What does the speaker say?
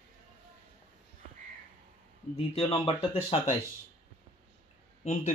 দ্বিতীয় নাম্বারটাতে 27, 29।